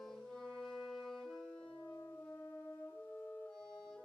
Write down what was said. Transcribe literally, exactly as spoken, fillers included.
(no speech)